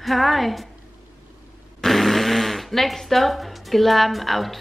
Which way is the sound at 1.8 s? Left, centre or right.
Centre.